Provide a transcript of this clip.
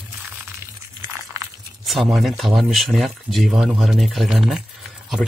සාමාන්‍යයෙන් තවන් මිශ්‍රණයක් ජීවාණුහරණය කරගන්න අපිට